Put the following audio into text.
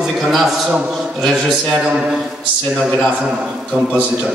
Wykonawcom, reżyserom, scenografom, kompozytorom.